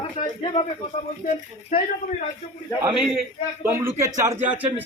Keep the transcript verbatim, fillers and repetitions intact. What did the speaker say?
যেভাবে কথা বলছেন সেই রকমই রাজ্য পুলিশ। আমি তমলুকের চার্জে আছে।